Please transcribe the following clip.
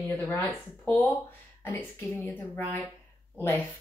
You the right support and it's giving you the right lift.